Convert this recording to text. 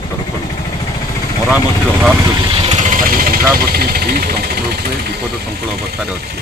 ତରଫରୁ ମରାମତିର ଅଭାବ ଯୋଗୁଁ ଆଜି ଇନ୍ଦ୍ରାବତୀ ବ୍ରିଜ୍ ସମ୍ପୂର୍ଣ୍ଣ ରୂପେ ବିପଦ ସଂକୁଳ ଅବସ୍ଥାରେ ଅଛି।